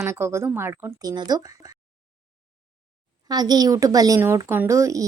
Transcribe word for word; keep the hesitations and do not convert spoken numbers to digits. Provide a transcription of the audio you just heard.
ಹೋಗೋದು, ಮಾಡ್ಕೊಂಡು ತಿನ್ನೋದು. ಹಾಗೆ ಯೂಟ್ಯೂಬಲ್ಲಿ ನೋಡಿಕೊಂಡು.